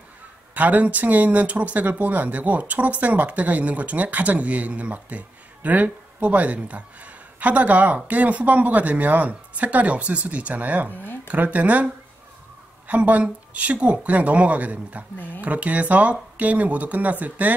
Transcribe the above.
다른 층에 있는 초록색을 뽑으면 안 되고 초록색 막대가 있는 것 중에 가장 위에 있는 막대를 뽑아야 됩니다. 하다가 게임 후반부가 되면 색깔이 없을 수도 있잖아요. 네. 그럴 때는 한번 쉬고 그냥 넘어가게 됩니다. 네. 그렇게 해서 게임이 모두 끝났을 때.